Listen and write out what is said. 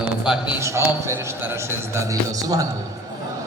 বাকি সব ফেরেশতারা সেজদা দিল। সুবহানাল্লাহ।